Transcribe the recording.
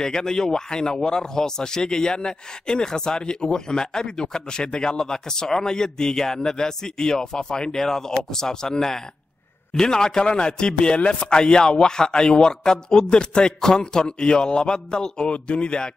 Sheeganayo, waxayna warar hoose sheegayaan in khasaarihii ugu xumaa abid uu ka dhashay dagaalada ka soconaya deegaanadaasi, iyo faahfaahin dheeraada oo ku saabsan. Dhinaca kalena, TPLF ayaa waxa ay warqad u dirtay 52 dal oo dunida.